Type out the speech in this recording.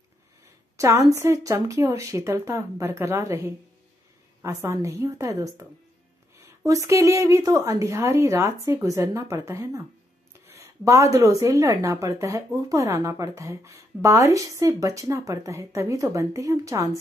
चांद से चमके और शीतलता बरकरार रहे, आसान नहीं होता है दोस्तों। उसके लिए भी तो अंधियारी रात से गुजरना पड़ता है ना, बादलों से लड़ना पड़ता है, ऊपर आना पड़ता है, बारिश से बचना पड़ता है, तभी तो बनते हैं हम चांद।